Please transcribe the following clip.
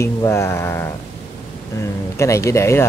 Và cái này chỉ để là.